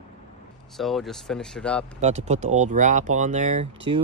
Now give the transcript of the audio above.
So just finished it up. Got to put the old wrap on there too.